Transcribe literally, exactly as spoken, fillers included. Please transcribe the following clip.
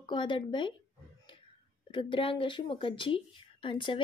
Authored by Rudrangshu Mukherjee and seven.